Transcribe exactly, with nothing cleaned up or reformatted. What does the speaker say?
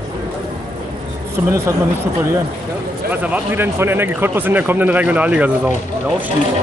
Zumindest hat man nichts zu verlieren. Was erwarten Sie denn von Energie Cottbus in der kommenden Regionalligasaison? Aufstieg.